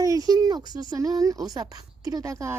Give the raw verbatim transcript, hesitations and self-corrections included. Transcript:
흰 옥수수는 우사 밖으로다가.